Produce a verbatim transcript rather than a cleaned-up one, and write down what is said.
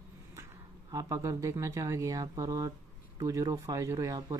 आप अगर देखना चाहोगे यहाँ पर to zero five zero यहाँ पर।